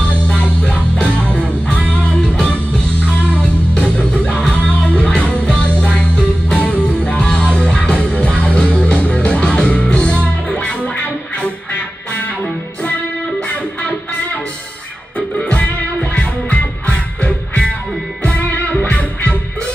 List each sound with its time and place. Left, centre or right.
0.6 s music: centre
15.1 s music: left